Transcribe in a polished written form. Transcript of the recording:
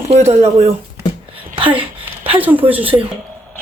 보여달라고요. 팔 좀 보여주세요.